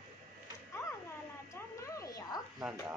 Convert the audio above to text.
あららじゃないよ。なんだ？